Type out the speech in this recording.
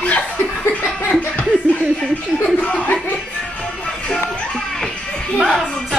Mazel.